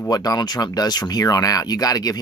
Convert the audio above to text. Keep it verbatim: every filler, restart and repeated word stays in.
What Donald Trump does from here on out. You got to give him.